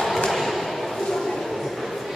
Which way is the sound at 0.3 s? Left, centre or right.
Centre.